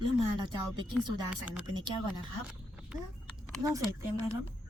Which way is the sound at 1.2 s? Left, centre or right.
Centre.